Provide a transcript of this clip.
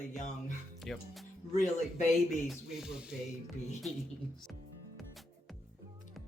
Young. Yep. Really, babies. We were babies.